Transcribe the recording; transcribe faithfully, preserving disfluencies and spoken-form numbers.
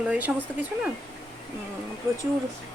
এই সমস্ত কিছু না প্রচুর।